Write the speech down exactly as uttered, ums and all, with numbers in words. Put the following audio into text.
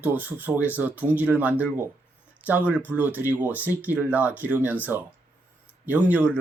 또 숲속에서 둥지를 만들고 짝을 불러들이고 새끼를 낳아 기르면서 영역을.